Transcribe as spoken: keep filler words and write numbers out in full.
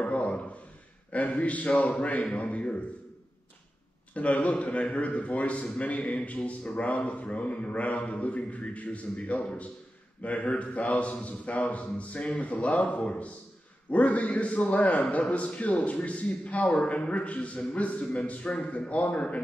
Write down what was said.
God, and we shall reign on the earth. And I looked, and I heard the voice of many angels around the throne and around the living creatures and the elders. And I heard thousands of thousands saying with a loud voice, Worthy is the Lamb that was killed to receive power and riches and wisdom and strength and honor and